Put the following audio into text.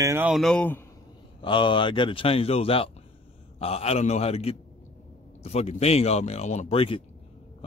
And I don't know. I got to change those out. I don't know how to get the fucking thing off, man. I want to break it.